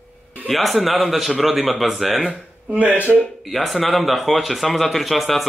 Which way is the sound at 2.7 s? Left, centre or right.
Right.